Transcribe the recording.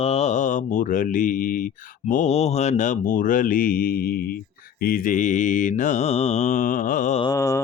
మురళి మోహన మురళి ఇదేనా?